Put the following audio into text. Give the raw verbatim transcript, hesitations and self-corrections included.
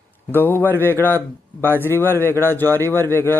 गहूवर वेगळा, बाजरीवर वेगळा, ज्वारीवर वेगळा.